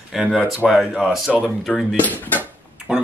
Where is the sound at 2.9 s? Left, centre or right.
Right.